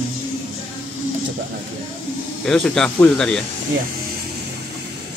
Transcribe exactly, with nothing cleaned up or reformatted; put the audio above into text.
Coba lagi. Itu sudah full tadi ya? Iya.